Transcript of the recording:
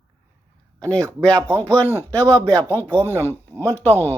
อันนี้แบบของเพิ่นแต่ว่าแบบของผมเนี่ยมันต้อง